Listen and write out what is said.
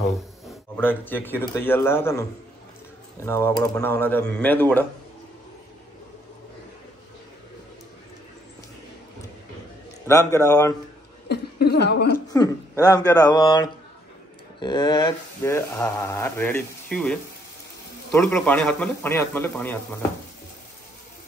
આપણે જે ખીરું તૈયાર લાવ્યા હતા ને, એના હવે આપણે બનાવવાના છે મેદુવડા. રામ કે રાવણ, રાવણ, રામ કે રાવણ. એક બે, હા, રેડી થયું. એ થોડું પેલું પાણી હાથમાં લે, પાણી હાથમાં લે, પાણી હાથમાં લે.